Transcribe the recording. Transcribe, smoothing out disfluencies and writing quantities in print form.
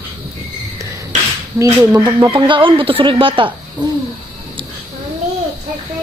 Milo, mapanggaon buto surig bata. Mami,